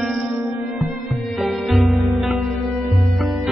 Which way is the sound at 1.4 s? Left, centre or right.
Centre.